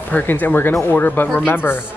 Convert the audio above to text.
Perkins, and we're going to order, but remember,